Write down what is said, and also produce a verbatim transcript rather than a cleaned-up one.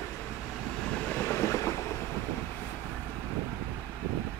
(no speech)